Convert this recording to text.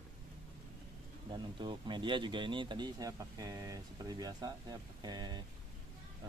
Dan untuk media juga ini tadi saya pakai seperti biasa, saya pakai.